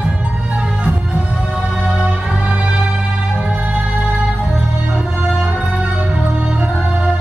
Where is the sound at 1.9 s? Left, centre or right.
Centre.